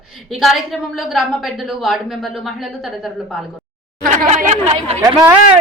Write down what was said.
ఈ కార్యక్రమంలో గ్రామ పెద్దలు, వార్డు మెంబర్లు, మహిళలు తదితరులు పాల్గొన్నారు.